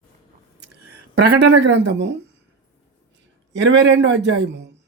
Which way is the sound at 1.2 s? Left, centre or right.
Right.